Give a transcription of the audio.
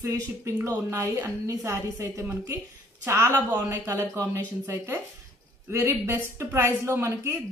Free shipping లో ఉన్నాయి అన్ని శారీస్ అయితే మనకి చాలా బాగున్నాయి. కలర్ కాంబినేషన్స్ అయితే very best price లో మనకి.